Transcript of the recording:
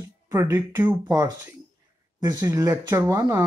Predictive Parsing. This is lecture 1.